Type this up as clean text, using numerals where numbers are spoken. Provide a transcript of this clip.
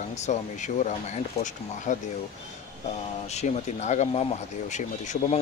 Rangaswamy Shivaram and post Mahadev, Shrimati Nagamma Mahadev, Shrimati Shubhamangala.